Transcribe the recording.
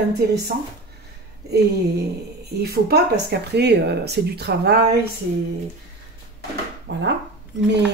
Intéressant. Et il faut pas, parce qu'après, c'est du travail, c'est... Voilà. Mais